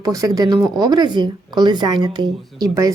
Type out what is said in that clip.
Повсякденному образі, коли зайнятий, і без.